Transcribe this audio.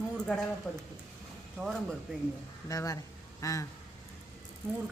100 கடலைப்பருப்பு, துவரம் பருப்பு எங்க? இந்த வரேன். ஆ. 100.